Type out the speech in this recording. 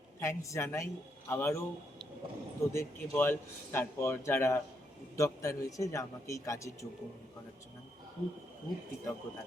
Thanks জানাই আবারও তোদেরকে বল, তারপর যারা উদ্যোক্তা রয়েছে যে আমাকে এই কাজের যোগ্য মনে করার জন্য আমি খুব খুব কৃতজ্ঞতা।